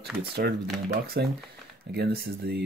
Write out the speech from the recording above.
To get started with the unboxing, again, this is the